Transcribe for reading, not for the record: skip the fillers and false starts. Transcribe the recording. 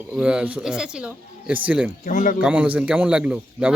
এসেছিল। এসছিলেন? কেমন লাগলো? কামাল হোসেন কেমন লাগলো?